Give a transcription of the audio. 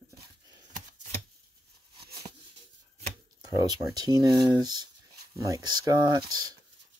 Carlos Martinez, Mike Scott.